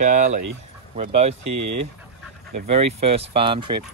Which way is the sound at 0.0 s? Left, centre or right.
Right.